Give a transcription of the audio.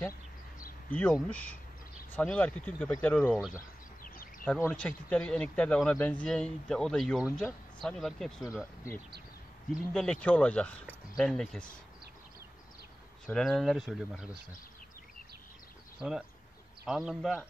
İyi olmuş. Sanıyorlar ki tüm köpekler öyle olacak. Tabii onu çektikleri enikler de ona benzeyen de o da iyi olunca sanıyorlar ki hepsi öyle değil. Dilinde leke olacak. Ben lekesi. Söylenenleri söylüyorum arkadaşlar. Sonra alnında.